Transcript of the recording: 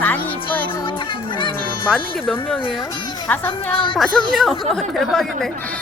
많이 이뻐해줘. 많은 게 몇 명이에요? 5명. 5명? 대박이네.